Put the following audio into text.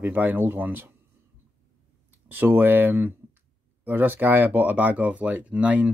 I've been buying old ones. So there's this guy I bought a bag of like 9